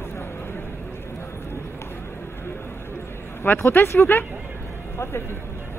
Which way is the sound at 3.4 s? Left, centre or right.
Left.